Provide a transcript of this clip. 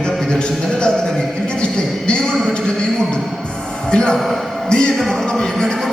പ്രിയദർശൻ നല്ല താങ്ങി എനിക്കത് ഇഷ്ടമായി. ദൈവമുണ്ട്, പക്ഷേ ദൈവമുണ്ട്. ഇല്ല, നീ എന്നെ മുടർന്നപ്പോ എന്നെ.